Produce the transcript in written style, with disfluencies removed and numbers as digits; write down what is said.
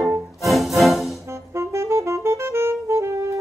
(no speech)